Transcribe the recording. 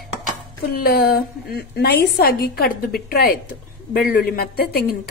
Full nice ಆಗಿ ಕಡ್ದು ಬಿಟ್ರೆ ಆಯ್ತು ಬೆಳ್ಳುಳ್ಳಿ ಮತ್ತೆ ತೆಂಗಿನಕಾಯಿ.